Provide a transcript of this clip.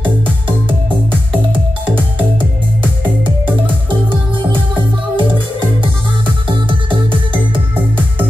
Một bậc quân vương uy nghiêm oai phong uy tín.